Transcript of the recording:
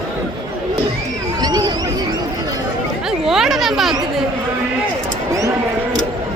அது ஓடதான் பாக்குது.